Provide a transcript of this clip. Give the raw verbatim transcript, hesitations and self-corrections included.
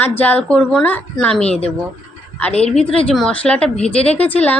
আর জাল করব না, নামিয়ে দেব। আর এর ভিতরে যে মশলাটা ভেজে রেখেছিলাম।